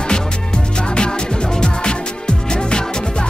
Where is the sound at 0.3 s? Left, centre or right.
Left.